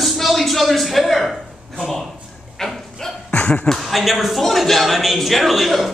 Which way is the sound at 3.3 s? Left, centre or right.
Left.